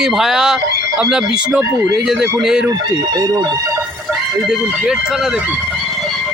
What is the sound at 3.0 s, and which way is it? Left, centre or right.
Speech, right.